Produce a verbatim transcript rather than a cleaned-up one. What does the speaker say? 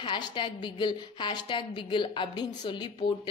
Hashtag Bigil hashtag Bigil அப்படின்னு சொல்லி போட்டு.